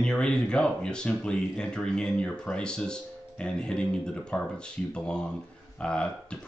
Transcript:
You're ready to go. You're simply entering in your prices and hitting the departments you belong.